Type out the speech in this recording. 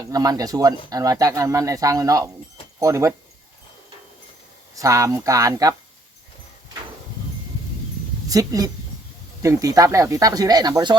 ນ້ຳມັນກະຊວນ ອັນວ່າຈັກນ້ຳມັນໄອ້ຊ່າງເນາະ ພໍໄດ້ເບິດ ສາມການກັບ 10 ລິດ ຈຶ່ງຕີຕັບແລ້ວ ຕີຕັບຊື່ໄດ້ນະ ບໍ່ໄດ້ຊອ